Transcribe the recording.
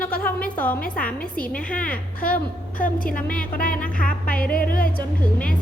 แล้วก็ท่องแม่2แม่3แม่4แม่5เพิ่มทีละแม่ก็ได้นะคะ ไปเรื่อยๆ จนถึงแม่